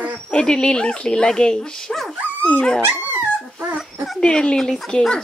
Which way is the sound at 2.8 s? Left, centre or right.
Right.